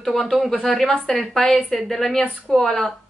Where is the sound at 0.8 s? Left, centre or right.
Centre.